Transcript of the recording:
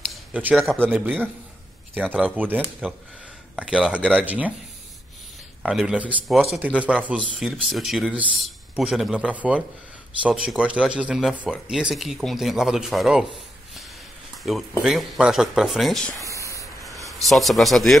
Eu tiro a capa da neblina, que tem a trava por dentro, aquela gradinha. A neblina fica exposta, tem dois parafusos Phillips, eu tiro eles, puxo a neblina para fora, solto o chicote dela, tiro a neblina fora. E esse aqui, como tem lavador de farol, eu venho para-choque para frente, solto essa braçadeira.